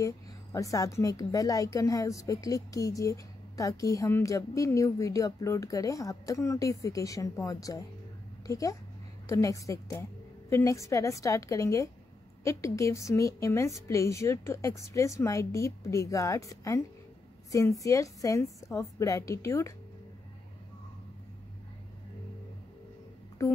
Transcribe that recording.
और साथ में एक बेल आइकन है, उस पर क्लिक कीजिए ताकि हम जब भी new video upload करें आप तक नोटिफिकेशन पहुंच जाए। ठीक है, तो नेक्स्ट देखते हैं। फिर next para start करेंगे। It gives me immense pleasure to express my deep regards and sincere sense of gratitude to